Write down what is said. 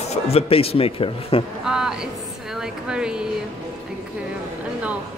The pacemaker. It's like very, like, I don't know.